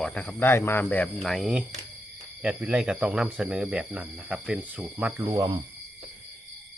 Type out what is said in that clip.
นะครับ ได้มาแบบไหน แอดวิไลก็ต้องนำเสนอแบบนั้นนะครับ เป็นสูตรมัดรวม